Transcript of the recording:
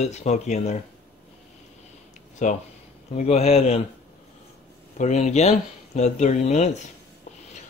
Bit smoky in there. So let me go ahead and put it in again. Another 30 minutes.